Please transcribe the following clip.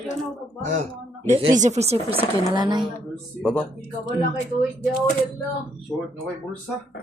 Di, freezer, freezer, freezer kay nalanay. Baba. Wala kay tuwik di oh, yellow. Short nga way bulsa.